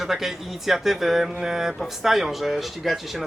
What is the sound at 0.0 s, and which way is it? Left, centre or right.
A man's voice, centre.